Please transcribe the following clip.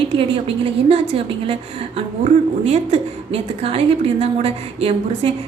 அடி அப்படிங்கல, என்னாச்சு அப்படிங்கல. ஒரு நேற்று காலையில் இப்படி இருந்தாங்க கூட என் புருஷன்.